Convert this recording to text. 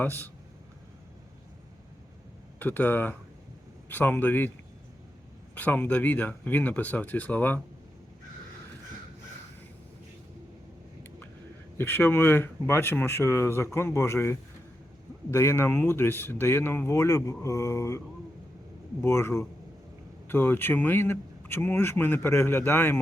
Тут Псалм Давіда, він написав ці слова. Якщо ми бачимо, що закон Божий дає нам мудрість, дає нам волю Божу, то чому ж ми не переглядаємо?